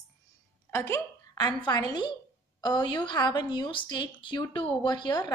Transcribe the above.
Okay, and finally you have a new state Q2 over here.